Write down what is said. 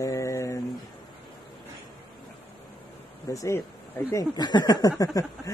And that's it, I think.